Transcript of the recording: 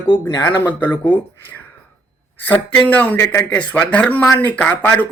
జ్ఞానవంతులకు సత్యంగా ఉండేటంటే స్వధర్మాన్ని కాపాడుకు.